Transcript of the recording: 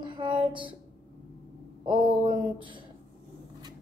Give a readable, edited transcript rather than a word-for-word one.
Halt. Und.